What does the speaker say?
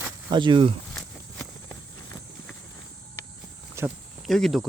아주 자, 여기도.